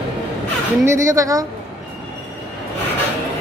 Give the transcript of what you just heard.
তিন্নি দিকে তাকাও।